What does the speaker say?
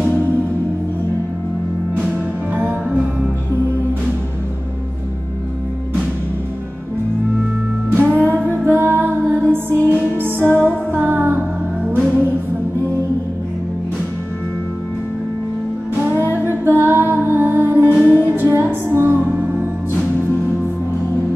Up here. Everybody seems so far away from me. Everybody just wants to be free.